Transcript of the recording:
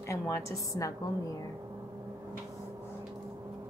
and want to snuggle near.